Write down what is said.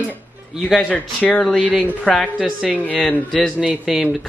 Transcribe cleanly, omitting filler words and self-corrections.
You guys are cheerleading, practicing in Disney-themed